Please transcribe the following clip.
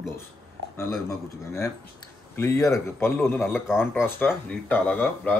Blouse நல்ல விதமாக கொடுத்துருக்காங்க. கிளியராக இருக்குது. பல்லு வந்து நல்ல கான்ட்ராஸ்ட்டாக நீட்டாக அழகாக.